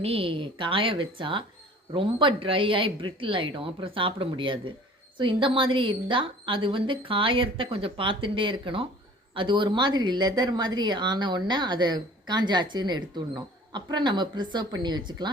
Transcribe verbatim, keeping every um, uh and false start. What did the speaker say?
பண்ணி காய வச்சா ரொம்ப ட்ரை ஆகி பிரிட்டில் ஆகிடும், அப்புறம் சாப்பிட முடியாது. ஸோ இந்த மாதிரி இருந்தால் அது வந்து காயறத கொஞ்சம் பார்த்துட்டே இருக்கணும். அது ஒரு மாதிரி லெதர் மாதிரி ஆன உடனே அதை காஞ்சாச்சுன்னு எடுத்துடணும். அப்புறம் நம்ம ப்ரிசர்வ் பண்ணி வச்சுக்கலாம்.